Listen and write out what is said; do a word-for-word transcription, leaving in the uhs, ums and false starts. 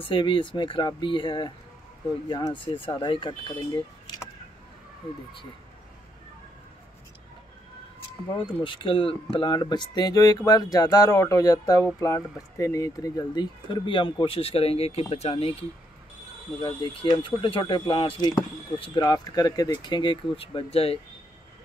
से भी इसमें ख़राबी है तो यहाँ से सारा ही कट करेंगे। ये देखिए, बहुत मुश्किल प्लांट बचते हैं। जो एक बार ज़्यादा रॉट हो जाता है वो प्लांट बचते नहीं इतनी जल्दी। फिर भी हम कोशिश करेंगे कि बचाने की। मगर देखिए, हम छोटे छोटे प्लांट्स भी कुछ ग्राफ्ट करके देखेंगे कि कुछ बच जाए।